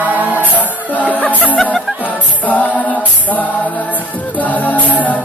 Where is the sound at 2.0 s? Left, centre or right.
Left.